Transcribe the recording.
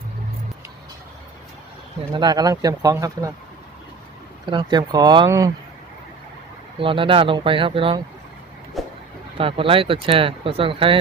เนี่ยนาดากำลังเตรียมของครับพี่น้อง กำลังเตรียมของ รอนาดาลงไปครับพี่น้อง ฝากกดไลค์กดแชร์กด subscribe.